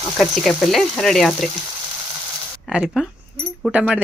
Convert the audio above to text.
ಕರ್ಚಿಕಾಯಿ ಪಲ್ಯ ರೆಡಿ ಆತ್ರಿ. ಅರಿಪ, ಊಟ ಮಾಡಿದೆ.